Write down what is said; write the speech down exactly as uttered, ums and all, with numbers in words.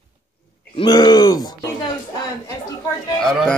Move! Those um, S D card things?